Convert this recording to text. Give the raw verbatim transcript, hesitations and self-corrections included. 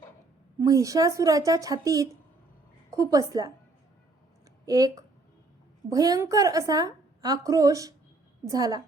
महिषासुराच्या छातीत खुपसला. एक भयंकर असा आक्रोश झाला.